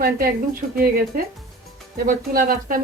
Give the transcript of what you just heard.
পানিটা একদম শুকিয়ে গেছে। এবার চুলার আঁচটা আমি